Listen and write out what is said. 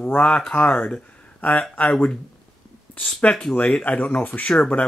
Rock hard. I would speculate, I don't know for sure, but I